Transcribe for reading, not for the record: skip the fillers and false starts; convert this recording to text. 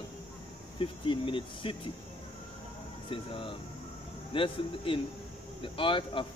15-minute city. It says, nestled in the heart of